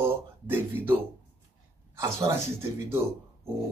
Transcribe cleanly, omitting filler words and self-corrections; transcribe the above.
Davido. As far as it's Davido,